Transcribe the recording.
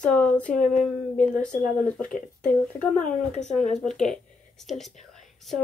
So, si me ven viendo este lado no es porque tengo otra cámara o lo que sea, no es porque está el espejo ahí. So,